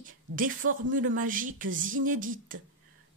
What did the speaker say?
Des formules magiques inédites.